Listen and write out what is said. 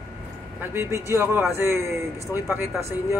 Nagbibideo ako kasi gusto ko ipakita sa inyo.